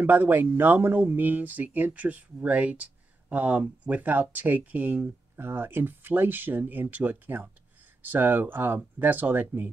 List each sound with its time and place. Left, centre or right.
0.0 s speech: right